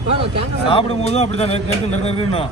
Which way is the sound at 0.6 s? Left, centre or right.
Centre.